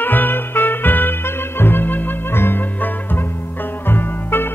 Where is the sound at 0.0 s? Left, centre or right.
Left.